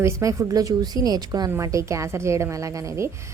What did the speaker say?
విస్మై ఫుడ్లో చూసి నేర్చుకున్నాను అనమాట ఈ కేసరి చేయడం ఎలాగనేది.